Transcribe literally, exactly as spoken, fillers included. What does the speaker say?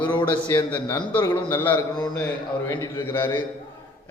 இவரோட சேர்ந்த நண்பர்களும் நல்லா இருக்கணும்னு அவர் வேண்டிட்டு இருக்கிறாரு.